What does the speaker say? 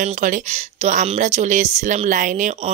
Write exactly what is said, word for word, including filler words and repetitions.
করে। তো আমরা চলে এসেছিলাম লাইনে।